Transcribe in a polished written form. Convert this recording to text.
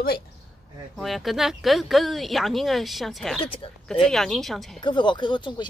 哦呀，搿呢，搿是洋人个香菜啊，搿只洋人香菜。 搿勿搞，搿个中国香。